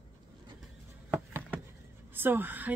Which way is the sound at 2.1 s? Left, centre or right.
Centre.